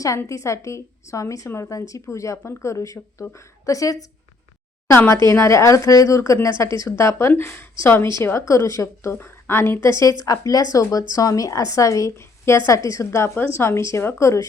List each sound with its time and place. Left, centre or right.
0.3 s a woman's voice: left
9.1 s a woman's voice: left